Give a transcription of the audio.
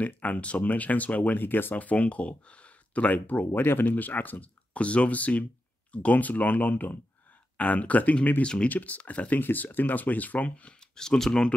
And submerged. Hence why when he gets that phone call, they're like, bro, why do you have an English accent? Because he's obviously gone to London. And because I think maybe he's from Egypt. I think that's where he's from. He's gone to London.